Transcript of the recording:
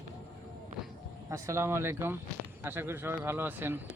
আসসালামু আলাইকুম, আশা করি সবাই ভালো আছেন।